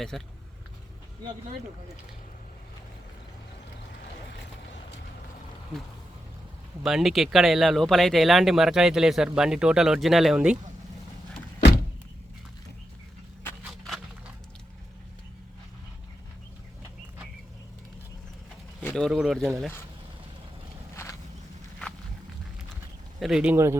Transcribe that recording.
Sir. బండికి ఎక్కడ ఎలా లోపలైతే ఎలాంటి మరకలు అయితే లేదు సార్. బండి టోటల్ ఒరిజినలే ఉంది. ఈ డోర్ కూడా ఒరిజినలే. రీడింగ్ కూడా.